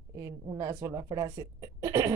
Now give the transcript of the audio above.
En una sola frase.